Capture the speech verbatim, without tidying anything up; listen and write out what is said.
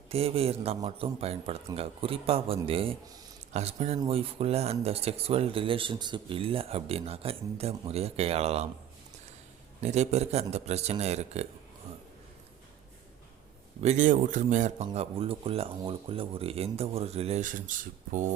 தேவை இருந்தால் மட்டும் பயன்படுத்துங்க. குறிப்பாக வந்து ஹஸ்பண்ட் அண்ட் ஒய்ஃப்குள்ளே அந்த செக்ஸுவல் ரிலேஷன்ஷிப் இல்லை அப்படின்னாக்கா இந்த முறையை கையாளலாம். நிறைய பேருக்கு அந்த பிரச்சனை இருக்குது. வெளியே ஒற்றுமையாக இருப்பாங்க, உள்ளுக்குள்ளே அவங்களுக்குள்ள ஒரு எந்த ஒரு ரிலேஷன்ஷிப்போ.